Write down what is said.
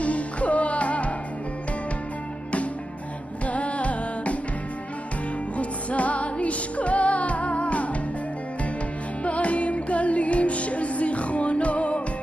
כוח, רק רוצה לשכוח, באים גלים של זיכרונות.